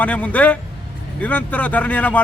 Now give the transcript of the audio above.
ಮನೆ ಮುಂದೆ ನಿರಂತರ ಧರಣಿಯನ್ನು.